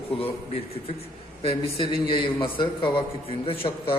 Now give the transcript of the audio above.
Kokulu bir kütük ve miselin yayılması kavak kütüğünde çok daha